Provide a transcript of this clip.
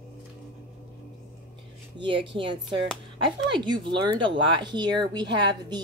Yeah, Cancer. I feel like you've learned a lot here. We have the